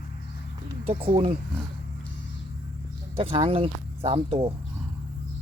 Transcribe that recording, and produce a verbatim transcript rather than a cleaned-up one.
จักคูหนึ่ง จักหางหนึ่งสามตัว